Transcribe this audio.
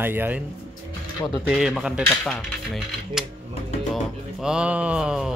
Ayan. Oh, dati makan tayo tata. Nih. Oh. Oh.